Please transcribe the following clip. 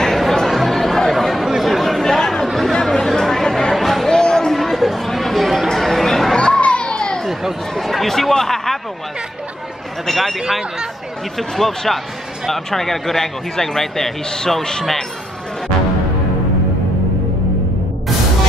You see what happened was that the guy behind us, he took 12 shots. I'm trying to get a good angle. He's like right there. He's so schmacked.